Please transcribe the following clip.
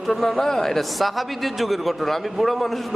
ঘটনা না, এটা সাহাবীদের যুগের ঘটনা। আমি বুড়া মানুষ।